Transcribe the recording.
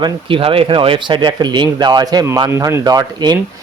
কীভাবে? এখানে ওয়েবসাইটে একটা লিঙ্ক দেওয়া আছে, mandhan.in।